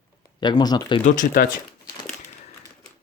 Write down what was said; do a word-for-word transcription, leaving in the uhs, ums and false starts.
Jak można tutaj doczytać.